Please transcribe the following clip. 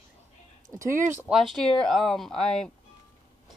2 years last year, I